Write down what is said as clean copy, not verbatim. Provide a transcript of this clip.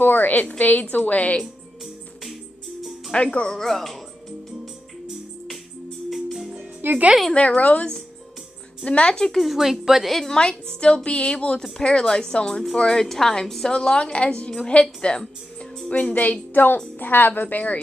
Before it fades away. I groan. You're getting there, Rose. The magic is weak, but it might still be able to paralyze someone for a time, so long as you hit them when they don't have a barrier.